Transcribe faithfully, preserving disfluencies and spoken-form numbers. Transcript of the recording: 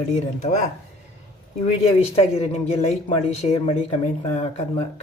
ಅಂತವ. ಈ ವಿಡಿಯೋ ಇಷ್ಟ ಆಗಿದ್ರೆ ನಿಮಗೆ ಲೈಕ್ ಮಾಡಿ, ಶೇರ್ ಮಾಡಿ, ಕಮೆಂಟ್.